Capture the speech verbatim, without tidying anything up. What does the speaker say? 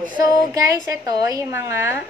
So, guys, ito yung mga